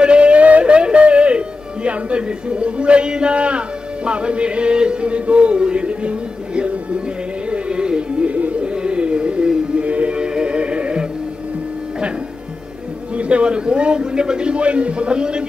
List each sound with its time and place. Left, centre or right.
0.0 s speech: right
7.4 s music: right
8.3 s music: right
13.1 s a man's voice: right